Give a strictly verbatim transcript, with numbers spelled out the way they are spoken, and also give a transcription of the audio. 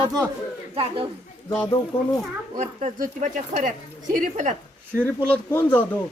जाधव. जाधव कोण हो? वर ज्योतिबाच्या खोऱ्यात शिरीफलात. शिरीपुलात कोण जाधव?